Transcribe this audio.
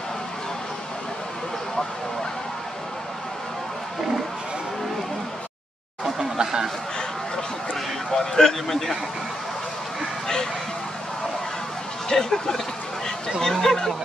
ធម្មតា។ មិនចឹង។